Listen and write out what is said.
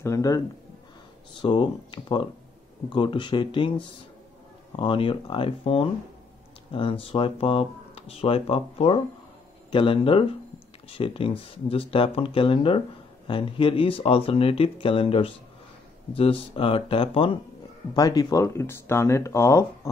Calendar. So go to settings on your iPhone and swipe up for calendar settings. Just tap on calendar, and here is alternative calendars. Just tap on. By default it's turned it off.